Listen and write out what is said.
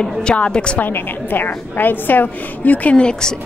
Job explaining it there, right? So you can